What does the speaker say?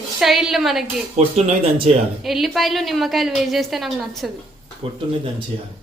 Style మనకి. పొట్టున్నవి దంచేయాలి. ఎల్లిపాయలు నిమ్మకాయలు వేసేస్తే నాకు నచ్చదు. పొట్టున్నవి దంచేయాలి.